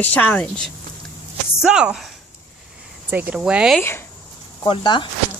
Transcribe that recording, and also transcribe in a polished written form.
Challenge. So, take it away. Corta.